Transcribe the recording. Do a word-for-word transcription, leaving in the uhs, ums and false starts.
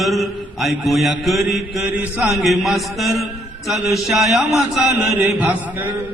ऐकोया करी करी सांगे मास्तर, चाल शायामा चाल रे भास्कर.